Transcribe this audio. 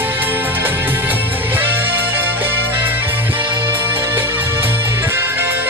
(no speech)